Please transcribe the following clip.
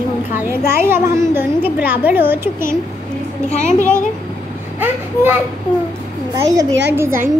खा रहे हैं। गाइस अब हम दोनों के बराबर हो चुके हैं। दिखाएं अभी गाइस अभी डिजाइन।